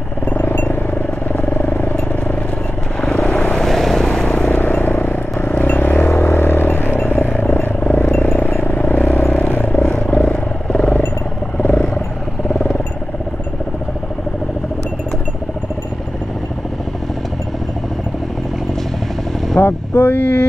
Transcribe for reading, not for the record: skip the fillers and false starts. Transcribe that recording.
かっこいい。